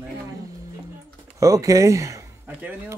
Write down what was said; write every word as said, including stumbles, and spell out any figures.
Ok. Aquí ha venido.